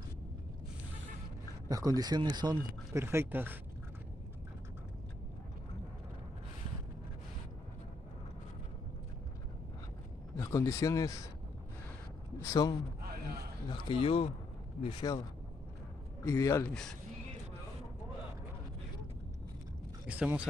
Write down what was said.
Las condiciones son perfectas. Las condiciones son las que yo deseaba, ideales. Estamos